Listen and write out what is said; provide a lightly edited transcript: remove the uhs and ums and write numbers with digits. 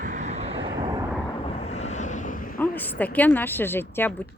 Ось таке наше життя.